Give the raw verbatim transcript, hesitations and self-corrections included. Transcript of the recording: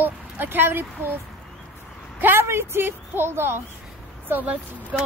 A cavity pulled, cavity teeth pulled off. So let's go.